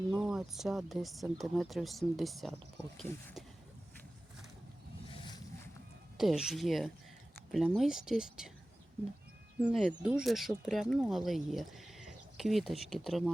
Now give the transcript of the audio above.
Ну, а ця десь сантиметрів 70 поки. Теж є плямистість. Не дуже, що прям, ну, але є. Квіточки тримають.